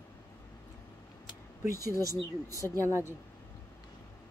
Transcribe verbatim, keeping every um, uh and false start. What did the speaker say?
Прийти должны со дня на день.